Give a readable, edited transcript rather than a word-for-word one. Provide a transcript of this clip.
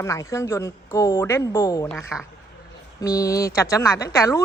ำหน่ายเครื่องยนต์ Golden Bow นะคะ มีจัดจำหน่ายตั้งแต่รุ่น